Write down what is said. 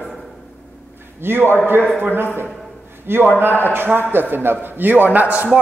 You are good for nothing. You are not attractive enough. You are not smart.